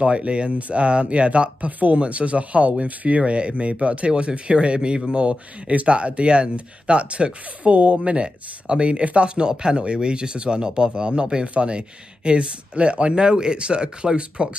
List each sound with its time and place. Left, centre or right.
0.0 s speech: right